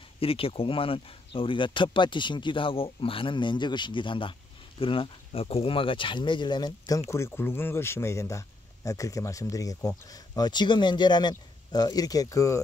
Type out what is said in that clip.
이렇게 고구마는 우리가 텃밭에 심기도 하고 많은 면적을 심기도 한다. 그러나 고구마가 잘 맺으려면 덩쿨이 굵은 걸 심어야 된다. 그렇게 말씀드리겠고, 지금 현재라면 이렇게 그